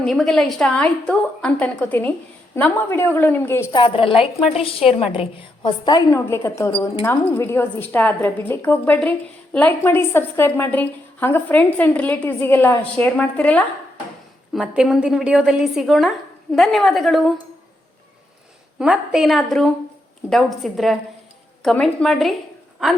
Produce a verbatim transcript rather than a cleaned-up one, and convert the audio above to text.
ನಿಮಗೆಲ್ಲ ಇಷ್ಟ ಆಯಿತು ಅಂತ ಅನ್ಕೋತೀನಿ. ನಮ್ಮ ವಿಡಿಯೋಗಳು ನಿಮಗೆ ಇಷ್ಟ ಆದ್ರೆ ಲೈಕ್ ಮಾಡಿರಿ, ಶೇರ್ ಮಾಡಿರಿ. ಹೊಸದಾಗಿ ನೋಡ್ಲಿಕ್ಕತ್ತವರು ನಮ್ಮ ವಿಡಿಯೋಸ್ ಇಷ್ಟ ಆದ್ರೆ ಬಿಡ್ಲಿಕ್ಕೆ ಹೋಗ್ಬೇಡ್ರಿ, ಲೈಕ್ ಮಾಡಿ, ಸಬ್ಸ್ಕ್ರೈಬ್ ಮಾಡಿರಿ. ಹಂಗೆ ಫ್ರೆಂಡ್ಸ್ ಆ್ಯಂಡ್ ರಿಲೇಟಿವ್ಸಿಗೆಲ್ಲ ಶೇರ್ ಮಾಡ್ತಿರಲ್ಲ. ಮತ್ತೆ ಮುಂದಿನ ವಿಡಿಯೋದಲ್ಲಿ ಸಿಗೋಣ. ಧನ್ಯವಾದಗಳು. ಮತ್ತೇನಾದರೂ ಡೌಟ್ಸ್ ಇದ್ರೆ ಕಮೆಂಟ್ ಮಾಡಿರಿ.